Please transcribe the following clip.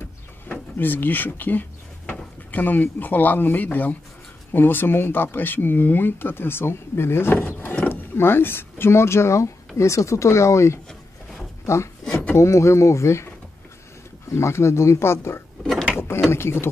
Do esguicho aqui, fica enrolado no meio dela. Quando você montar, preste muita atenção, beleza? Mas, de modo geral, esse é o tutorial aí, tá? De como remover a máquina do limpador. Tô apanhando aqui que eu tô